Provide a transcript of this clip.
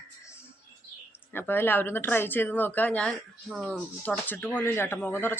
അപ്പോൾ എല്ലാവരും ഒന്ന് ട്രൈ ചെയ്ത് നോക്കുക. ഞാൻ തുടച്ചിട്ട് പോലും ഇല്ല കേട്ടോ, മുഖം തുടച്ചിട്ട്.